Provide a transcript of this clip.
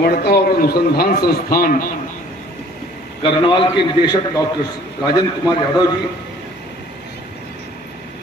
प्रवणता और अनुसंधान संस्थान करनाल के निदेशक डॉक्टर राजेंद्र कुमार यादव जी।